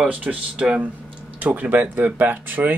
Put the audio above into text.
I was just talking about the battery.